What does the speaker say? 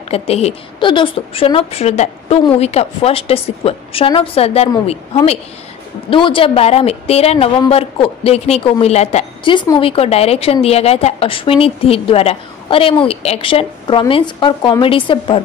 करते हैं। तो दोस्तों, son of Sardar 2 movie का first sequel son of Sardaar movie हमें 2012 में 13 नवंबर को देखने को मिला था, जिस मूवी को डायरेक्शन दिया गया था अश्विनी धीर द्वारा और ये movie action, romance और कॉमेडी से भरपूर।